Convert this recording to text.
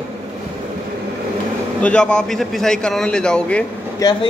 तो जब आप इसे पिसाई कराने ले जाओगे, कैसे?